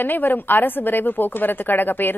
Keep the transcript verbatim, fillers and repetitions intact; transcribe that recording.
சென்னை வரும் அரசு விரைவு போக்குவரத்து கழக பேருந்து.